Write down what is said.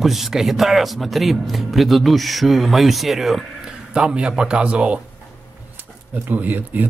Акустическая гитара, смотри предыдущую мою серию. Там я показывал эту гитару.